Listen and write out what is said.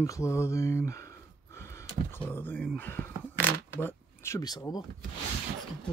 Clothing, but it should be sellable. Let's get